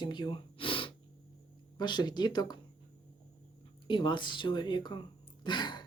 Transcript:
Сім'ю, ваших діток і вас з чоловіком.